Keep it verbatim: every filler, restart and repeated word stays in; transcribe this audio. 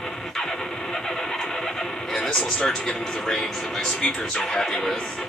And this will start to get into the range that my speakers are happy with.